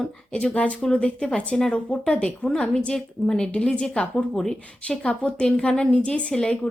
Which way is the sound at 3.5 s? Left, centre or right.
Left.